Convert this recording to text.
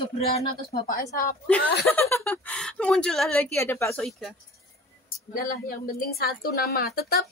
Beranak terus bapaknya siapa? Muncullah lagi ada bakso iga. Udahlah, yang penting satu nama tetap.